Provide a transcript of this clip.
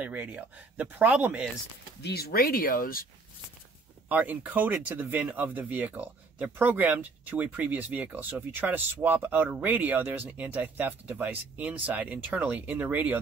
Radio. The problem is these radios are encoded to the VIN of the vehicle. They're programmed to a previous vehicle. So if you try to swap out a radio, there's an anti-theft device inside, internally in the radio.